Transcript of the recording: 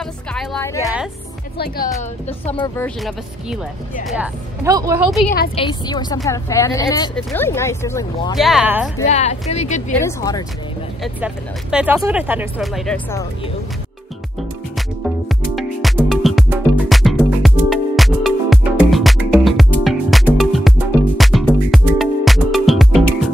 On the Skyliner. Yes. It's like the summer version of a ski lift. Yeah. And we're hoping it has AC or some kind of fan in it. It's really nice. There's like water. Yeah. Yeah, it's gonna be a good view. It is hotter today, but it's definitely. But it's also gonna thunderstorm later, so you.